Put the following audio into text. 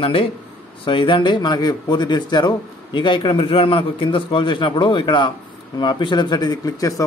అండి. సో ఇదండి మనకి పూర్తి డీటెయిల్స్ ఇచ్చారు. ఇక ఇక్కడ మీరు చూడండి, మనకు కింద స్క్రోల్ చేసినప్పుడు ఇక్కడ అఫీషియల్ వెబ్సైట్ ఇది క్లిక్ చేస్తే.